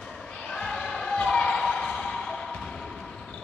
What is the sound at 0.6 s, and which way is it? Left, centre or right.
Basketball bounce, centre.